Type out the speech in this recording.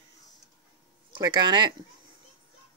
Click on it.